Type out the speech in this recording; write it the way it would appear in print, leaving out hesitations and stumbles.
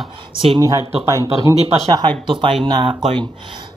Semi hard to find, pero hindi pa siya hard to find na coin.